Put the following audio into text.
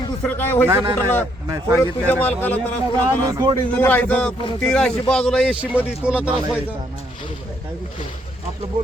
दुसरं काय व्हायचं कुठं ना? नाही, नाही, नाही, परत तुझ्या मालकाला त्रास, तुला त्रास. तू राहायचं, ती राहायची बाजूला एसी मध्ये, तुला त्रास व्हायचा. आपलं बोल.